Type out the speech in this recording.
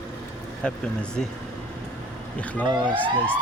Hepimizi ihlasla.